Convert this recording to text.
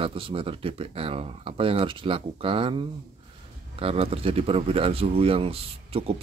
meter DPL. Apa yang harus dilakukan? Karena terjadi perbedaan suhu yang cukup